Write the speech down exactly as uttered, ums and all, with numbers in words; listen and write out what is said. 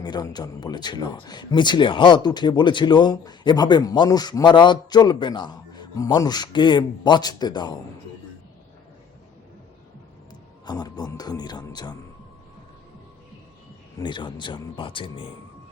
নিরঞ্জন বলেছিল, মিছিলে হাত উঠিয়ে বলেছিল, এভাবে মানুষ মারা চলবে না, মানুষকে বাঁচতে দাও। আমার বন্ধু নিরঞ্জন, নিরঞ্জন বাঁচেনি।